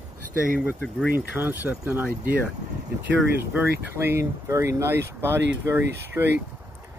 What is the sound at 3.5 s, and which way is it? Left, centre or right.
Speech, right.